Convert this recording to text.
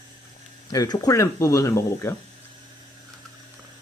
여기 초콜릿 부분을 먹어볼게요.